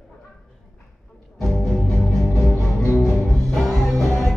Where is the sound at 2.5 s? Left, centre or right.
Left.